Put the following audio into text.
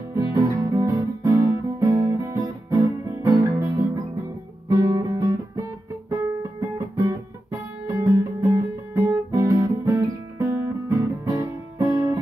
(no speech)